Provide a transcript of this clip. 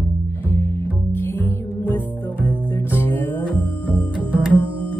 Came with the weather too.